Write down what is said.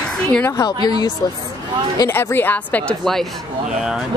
You're no help. You're useless in every aspect of life. Yeah.